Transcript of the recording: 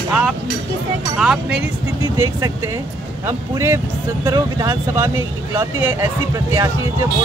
आप मेरी स्थिति देख सकते हैं। हम पूरे 17 विधानसभा में इकलौती ऐसी प्रत्याशी है जो।